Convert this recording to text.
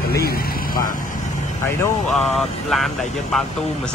លីបាទហើយនោះឡានដែលយើងបើកទូម្